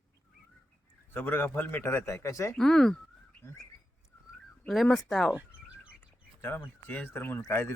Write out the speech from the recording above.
सब्र का फल मीठा रहता है, कैसे? लय मस्त आहे अहो. चला मग, चेंज तर म्हणून काय.